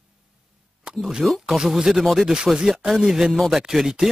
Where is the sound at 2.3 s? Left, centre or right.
Centre.